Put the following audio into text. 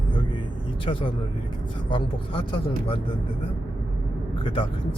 여기 2차선을 이렇게 왕복 4차선을 만드는 데는 그닥 큰.